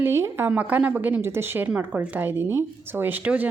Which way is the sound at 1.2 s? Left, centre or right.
Right.